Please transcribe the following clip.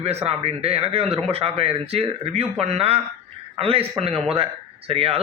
பேசுகிறான் அப்படின்ட்டு எனக்கே வந்து ரொம்ப ஷாக் ஆயிருந்துச்சு. ரிவ்யூ பண்ணால் அனலைஸ் பண்ணுங்கள் முத, சரியா?